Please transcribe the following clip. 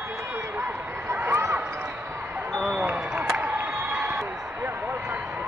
Yeah, ball.